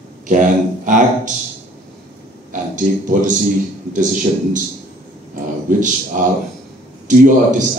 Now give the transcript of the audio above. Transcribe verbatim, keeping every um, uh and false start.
Can act and take policy decisions uh, which are to your disadvantage.